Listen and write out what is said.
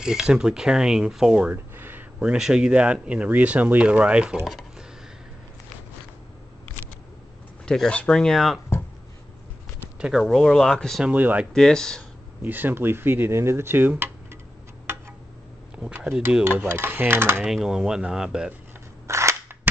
It's simply carrying forward. We're going to show you that in the reassembly of the rifle. Take our spring out, take our Rollerlock assembly like this. You simply feed it into the tube. We'll try to do it with like camera angle and whatnot, but.